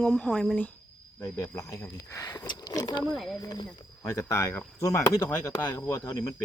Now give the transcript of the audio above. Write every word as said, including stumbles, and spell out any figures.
งมหอยมานี่ ได้แบบหลายครับนี่ กินข้าวเมื่อยได้เดือนค่ะ หอยกระต่ายครับส่วนมากมีแต่หอยกระต่ายครับเพราะว่าแถวนี้มันเป็น